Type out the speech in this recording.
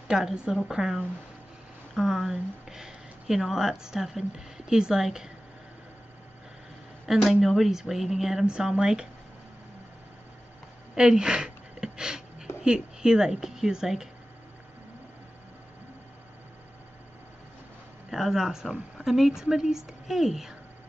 Got his little crown on, you know, all that stuff, and he's like, and like nobody's waving at him, so I'm like, and he was like, that was awesome. I made somebody's day.